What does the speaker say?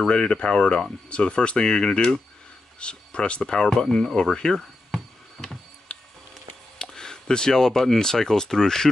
You're ready to power it on. So the first thing you're going to do is press the power button over here. This yellow button cycles through shoot.